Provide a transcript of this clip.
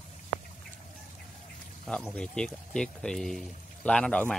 Đó, một cái chiếc thì lá nó đổi màu.